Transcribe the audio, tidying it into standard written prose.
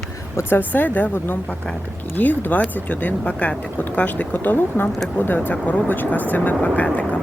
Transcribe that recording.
Оце все йде в одному пакетику. Їх 21 пакетик. От кожний каталог нам приходить оця коробочка з цими пакетиками.